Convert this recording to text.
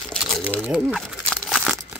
Here we go again.